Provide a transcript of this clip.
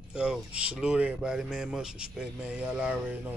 Yo, salute everybody, man. Much respect, man. Y'all already know.